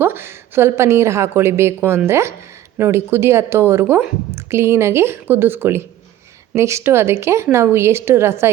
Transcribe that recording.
ಸ್ವಲ್ಪ ನೀರು ಹಾಕ್ಕೊಳ್ಳಿ ಬೇಕು ಅಂದರೆ. ನೋಡಿ, ಕುದಿ ಹತ್ತೋವರೆಗೂ ಕ್ಲೀನಾಗಿ ಕುದಿಸ್ಕೊಳ್ಳಿ. ನೆಕ್ಸ್ಟು ಅದಕ್ಕೆ ನಾವು ಎಷ್ಟು ರಸ.